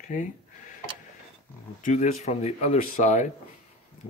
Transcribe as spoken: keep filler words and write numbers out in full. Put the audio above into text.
Okay, we'll do this from the other side.